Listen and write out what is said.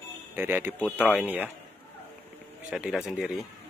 Dari Adiputro ini ya. Bisa dilihat sendiri.